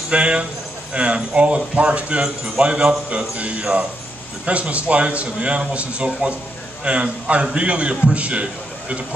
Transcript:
Band and all that the parks did to light up the Christmas lights and the animals and so forth. And I really appreciate the